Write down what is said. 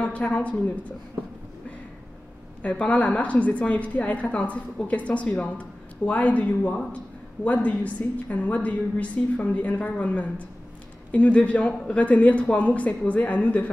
En 40 minutes. Pendant la marche, nous étions invités à être attentifs aux questions suivantes. Why do you walk? What do you seek? And what do you receive from the environment? Et nous devions retenir trois mots qui s'imposaient à nous de